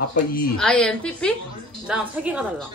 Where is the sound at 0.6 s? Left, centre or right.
Centre.